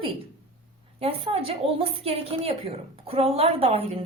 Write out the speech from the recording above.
Değil. Yani sadece olması gerekeni yapıyorum. Kurallar dahilinde.